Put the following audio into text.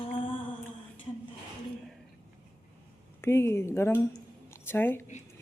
Pigi garam chai.